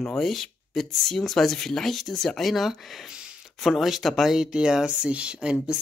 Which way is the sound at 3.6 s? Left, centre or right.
Centre.